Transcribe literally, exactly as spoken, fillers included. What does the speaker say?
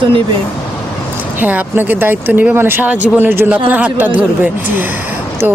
নিবে। হ্যাঁ, আপনাকে দায়িত্ব নেবে, মানে সারা জীবনের জন্য আপনার হাতটা ধরবে। জি। তো।